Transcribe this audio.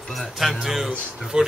Time to 40.